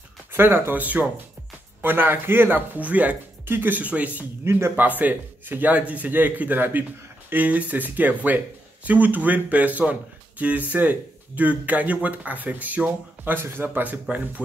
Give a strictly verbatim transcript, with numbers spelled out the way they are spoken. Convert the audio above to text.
Faites attention, on n'a rien à prouver à qui que ce soit ici. Nul n'est parfait. C'est déjà dit, c'est déjà écrit dans la Bible. Et c'est ce qui est vrai. Si vous trouvez une personne qui essaie de gagner votre affection en se faisant passer pour une,